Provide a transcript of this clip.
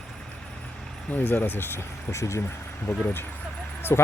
No i zaraz jeszcze posiedzimy w ogrodzie. Słucham?